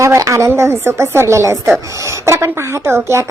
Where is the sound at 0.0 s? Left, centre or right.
Right.